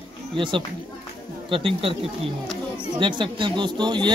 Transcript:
ये सब कटिंग करके की है। देख सकते हैं दोस्तों, ये।